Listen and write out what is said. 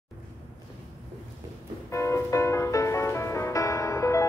(no speech)